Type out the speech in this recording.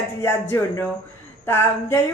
যার জন্য। তা যাই।